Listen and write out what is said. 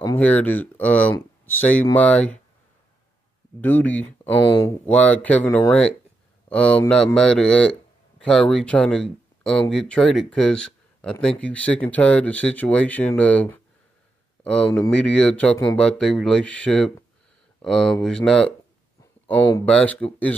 I'm here to say my duty on why Kevin Durant not mad at Kyrie trying to get traded, because I think he's sick and tired of the situation of the media talking about their relationship. It's not on basketball.